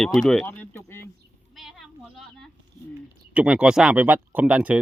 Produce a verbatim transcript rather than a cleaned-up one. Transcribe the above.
คุยด้วย หมอเรียนจบเอง แม่ห้ามหัวเราะนะ อืม จบงานก่อสร้างไปวัดความดันเฉย